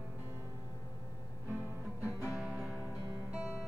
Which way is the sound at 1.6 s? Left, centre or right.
Left.